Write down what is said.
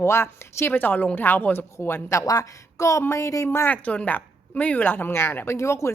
ราะว่าชีพจรลงเท้าพอสมควร แต่ว่าก็ไม่ได้มากจนแบบไม่มีเวลาทำงานอะเปิ้ลคิดว่าคุณ